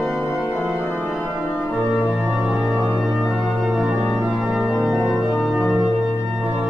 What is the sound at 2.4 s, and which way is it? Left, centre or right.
Music, right.